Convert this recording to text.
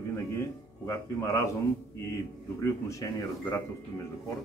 Винаги, когато има разум и добри отношения и разбирателство между хората,